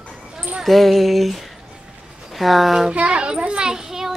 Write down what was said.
They have.